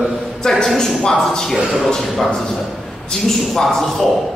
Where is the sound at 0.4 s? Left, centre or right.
Centre.